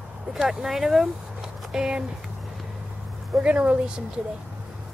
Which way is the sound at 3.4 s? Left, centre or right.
Right.